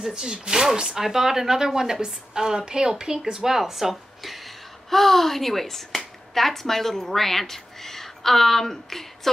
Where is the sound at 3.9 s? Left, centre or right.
Centre.